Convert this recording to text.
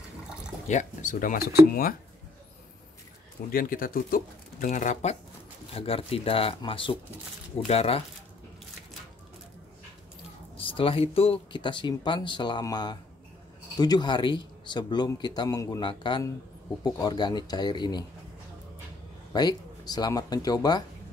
Ya, sudah masuk semua. Kemudian kita tutup dengan rapat agar tidak masuk udara. Setelah itu kita simpan selama 7 hari sebelum kita menggunakan pupuk organik cair ini. Baik, selamat mencoba.